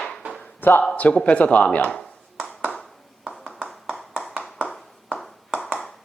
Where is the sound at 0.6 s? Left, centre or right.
Left.